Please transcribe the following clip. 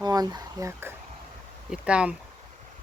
Он як і там.